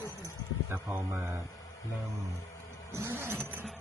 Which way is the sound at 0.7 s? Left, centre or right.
Right.